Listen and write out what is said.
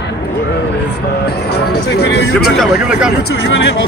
Take video. Give it a camera, give it a camera. You too, you and him.